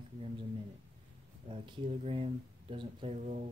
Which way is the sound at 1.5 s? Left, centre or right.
Right.